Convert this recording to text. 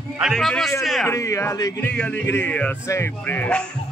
Alegria, alegria, alegria, alegria, sempre.